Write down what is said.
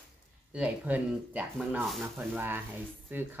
เอื้อยเพิ่นจากเมืองนอกเนาะ เพิ่นว่าให้ซื้อข